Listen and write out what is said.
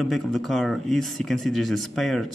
The back of the car is, you can see there's a spare.